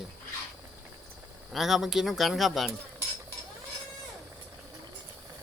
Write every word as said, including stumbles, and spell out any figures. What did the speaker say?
นะครับมากินน้ำกันครับบัด